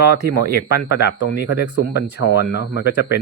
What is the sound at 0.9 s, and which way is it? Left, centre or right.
Speech, left.